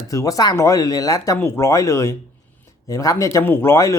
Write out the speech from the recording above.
ถือว่าสร้างน้อยเลยและจมูกร้อยเลย เห็นไหมครับเนี่ยจมูกร้อยเลย